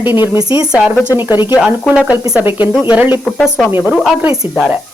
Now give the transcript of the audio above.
ನಿರ್ಮಿಸಿ ಸಾರ್ವಜನಿಕರಿಗೆ ಅನುಕೂಲ ಕಲ್ಪಿಸಬೇಕೆಂದು ಯರಳ್ಳಿ ಪುಟ್ಟಸ್ವಾಮಿ ಅವರು ಆಗ್ರಹಿಸಿದ್ದಾರೆ.